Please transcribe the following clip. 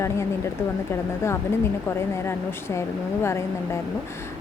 ഞാൻ നിന്റെ അടുത്ത് വന്ന് കിടന്നത്, അവനും നിന്നെ കുറേ നേരം അന്വേഷിച്ചായിരുന്നു എന്ന് പറയുന്നുണ്ടായിരുന്നു.